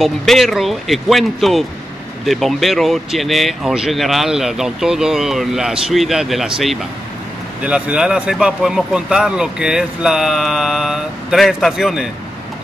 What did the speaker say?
Bombero y cuánto de bombero tiene en general dans toda la ciudad de La Ceiba? De la ciudad de La Ceiba podemos contar lo que es las tres estaciones.